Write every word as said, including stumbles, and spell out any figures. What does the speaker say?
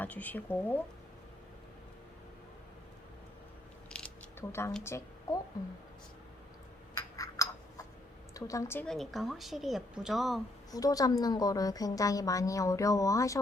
주시고 도장 찍고, 음. 도장 찍으니까 확실히 예쁘죠? 구도 잡는 거를 굉장히 많이 어려워하셔.